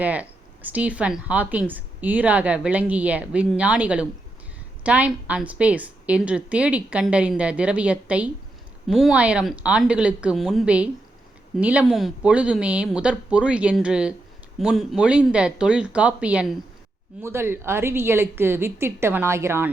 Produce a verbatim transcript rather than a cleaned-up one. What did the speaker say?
Stephen Hawkings ஈறாக விளங்கிய விஞ்ஞானிகளும் time and space என்று தேடிக் கண்டறிந்த திரவியத்தை மூவாயிரம் ஆண்டுகளுக்கு முன்பே நிலமும் பொழுதுமே முதற்பொருள் என்று முன்மொழிந்த தொல்காப்பியன் முதல் அறிவியலுக்கு வித்திட்டவனாகிறான்.